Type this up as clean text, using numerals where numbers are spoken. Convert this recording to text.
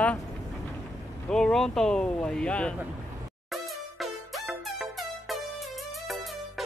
Toronto. Ayan.